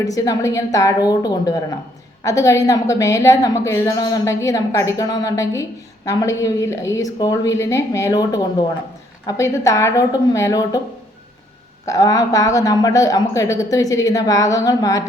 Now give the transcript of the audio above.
പിടിച്ച് നമ്മളിങ്ങനെ താഴോട്ട് കൊണ്ടുവരണം. അത് കഴിഞ്ഞ് നമുക്ക് മേലെ നമുക്ക് എഴുതണമെന്നുണ്ടെങ്കിൽ, നമുക്ക് അടിക്കണമെന്നുണ്ടെങ്കിൽ നമ്മൾ ഈ സ്ക്രോൾ വീലിനെ മേലോട്ട് കൊണ്ടുപോകണം. അപ്പോൾ ഇത് താഴോട്ടും മേലോട്ടും ആ ഭാഗം നമുക്ക് എടുത്ത് വെച്ചിരിക്കുന്ന ഭാഗങ്ങൾ മാറ്റി.